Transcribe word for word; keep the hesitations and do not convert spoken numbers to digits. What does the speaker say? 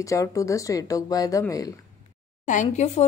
Reach out to the Straight Talk by the mail. Thank you for.